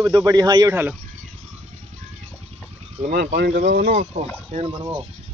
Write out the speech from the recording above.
दो बड़ी, हाँ ये उठा लो। सलमान पानी डलवाओ ना उसको, चैन बनवाओ।